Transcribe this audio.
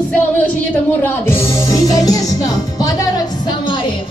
Мы очень этому рады. И, конечно, подарок Самаре.